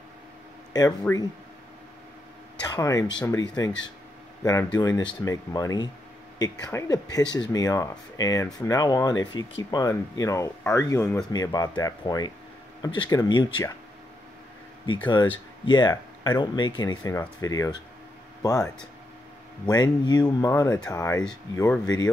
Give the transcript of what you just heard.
Every time somebody thinks that I'm doing this to make money, it kind of pisses me off. And from now on, if you keep on, arguing with me about that point, I'm just going to mute you. Because, yeah, I don't make anything off the videos, but when you monetize your video,